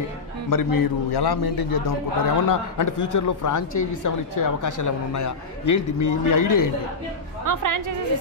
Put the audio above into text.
మరి మీరు ఎలా మెయింటైన్ చేద్దాం అనుకుంటున్నారు? ఏమన్నా అంటే ఫ్యూచర్లో ఫ్రాంచైజీస్ ఏమైనా ఇచ్చే అవకాశాలు ఏమైనా ఉన్నాయా? ఏంటి మీ ఐడియా ఏంటి? ఫ్రాంచైజెస్.